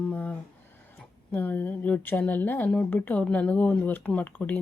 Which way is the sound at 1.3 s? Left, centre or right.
Left.